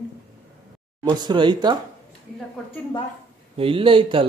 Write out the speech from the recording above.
ಮೊಸರು ಐತಾ? ಇಲ್ಲ, ಕೊಡ್ತೀನಿ ಬಾ. ಇಲ್ಲೇ ಐತಲ್ಲ.